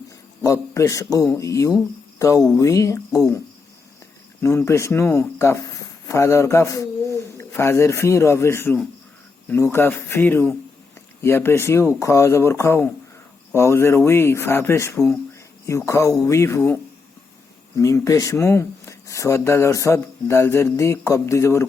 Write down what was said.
কফ পেশ কু, ইউ তাওয়িকু। নুন পেশ নু, কাফ ফা জবর কাফ, ফাজের ফি, র পেশ রু, নুকাফিরু। ইয়া পেশ ইউ, খ জবর খাও, ওয়াও জের উই, ফা পেশ ফু, ইউ খাও উইফু। মিম পেশ মু, সদ দাল জবর সদ, দাল জের দি, কফ দুই জবর।